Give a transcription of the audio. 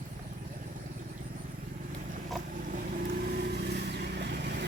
(no speech)